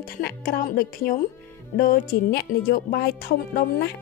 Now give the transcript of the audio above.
ថ្នាក់ក្រោមដូចខ្ញុំ ដូចជាអ្នកនយោបាយធំដុំណាស់។